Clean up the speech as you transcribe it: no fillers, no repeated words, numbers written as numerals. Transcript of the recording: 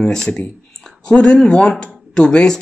University, who didn't want to waste